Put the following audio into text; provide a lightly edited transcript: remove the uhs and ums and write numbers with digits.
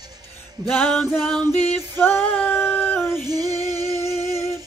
Bow down before him.